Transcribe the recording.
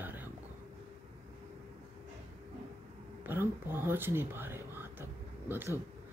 है हमको, पर हम पहुंच नहीं पा रहे वहाँ तक। मतलब।